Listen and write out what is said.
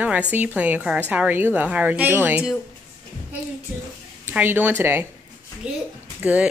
No, I see you playing your cards. How are you though? How are you doing? YouTube. Hey, YouTube. How are you doing today? Good. Good.